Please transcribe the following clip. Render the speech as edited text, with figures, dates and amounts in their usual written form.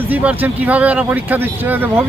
বুঝতেই পারছেন কীভাবে এরা পরীক্ষা দিচ্ছে। এদের।